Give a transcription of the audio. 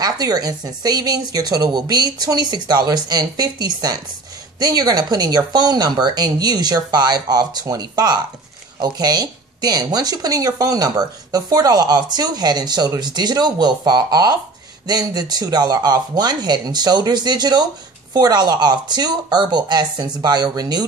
After your instant savings, your total will be $26.50. Then you're going to put in your phone number and use your 5 off 25. Okay? Then once you put in your phone number, the $4 off 2 Head and Shoulders Digital will fall off. Then the $2 off 1 Head and Shoulders Digital, $4 off 2 Herbal Essence BioRenew